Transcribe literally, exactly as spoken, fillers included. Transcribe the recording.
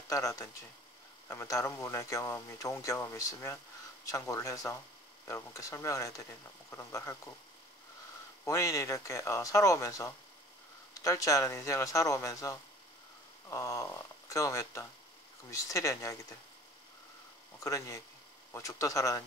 했다라든지, 아니면 다른 분의 경험이 좋은 경험이 있으면 참고를 해서 여러분께 설명을 해드리는 뭐 그런 걸 할 거고, 본인이 이렇게 어, 살아오면서 짧지 않은 인생을 살아오면서 어, 경험했던 그 미스테리한 이야기들, 뭐 그런 얘기, 뭐 죽다 살아난.